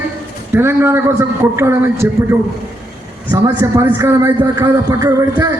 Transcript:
తెలంగాణ కోసం కొట్లాడమని చెప్పేటోడు. సమస్య పరిష్కారం అయితే కాదా పక్కకు పెడితే.